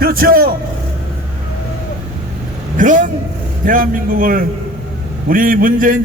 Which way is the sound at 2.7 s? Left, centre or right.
Right.